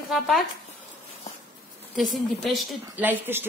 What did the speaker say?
Rabatt. Das sind die besten, leichtesten.